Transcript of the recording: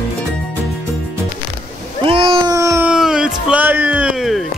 Ooh, it's flying!